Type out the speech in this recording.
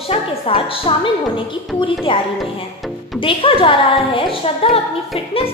के साथ शामिल होने की पूरी तैयारी में है। देखा जा रहा है श्रद्धा अपनी फिटनेस।